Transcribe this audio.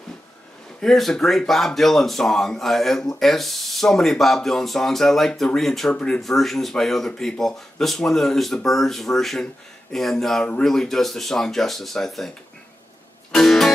Here's a great Bob Dylan song. As so many Bob Dylan songs, I like the reinterpreted versions by other people. This one is the Byrds version and really does the song justice, I think.